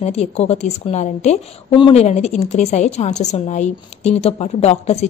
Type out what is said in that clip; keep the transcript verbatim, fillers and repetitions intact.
అనేది ఎక్కువగా తీసుకున్నారంటే ఉమ్ము నీరు అనేది ఇంక్రీజ్ అయ్యే ఛాన్సెస్ ఉన్నాయి. దీనితో పాటు డాక్టర్స్.